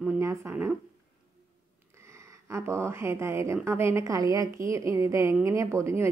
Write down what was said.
മുന്നാസാണ്. അപ്പോൾ ഏതായാലും അവ എന്നെ കളിയാക്കി, ഇത് എങ്ങനെയാണ് പൊതിഞ്ഞ്.